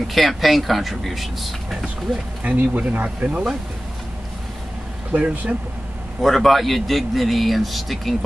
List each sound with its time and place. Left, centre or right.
0.1 s a man's voice: centre
2.4 s speech: right
5.1 s speech: right
6.2 s a man's voice: centre